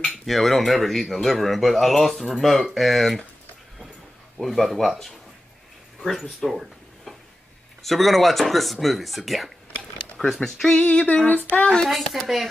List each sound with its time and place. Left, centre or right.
0.3 s speech: centre
4.4 s speech: centre
6.4 s a sound: centre
7.8 s speech: centre
10.4 s speech: centre
10.8 s female singing: left
11.6 s speech: left
11.9 s speech: centre